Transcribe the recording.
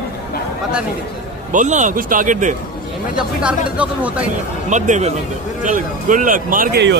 पता नहीं। बोल ना, कुछ टारगेट दे। मैं जब भी टारगेट देता हूँ कभी होता ही नहीं। मत दे फिर, मत दे। चल गुड लक, मार के।